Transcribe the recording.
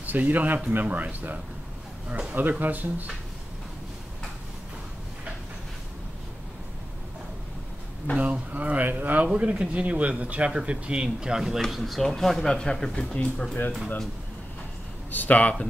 So you don't have to memorize that. All right, other questions? No? All right. We're going to continue with the chapter 15 calculations. So I'll talk about chapter 15 for a bit and then stop. And